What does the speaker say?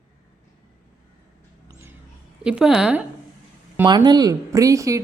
இப்போ மணல் ப்ரீஹீட்.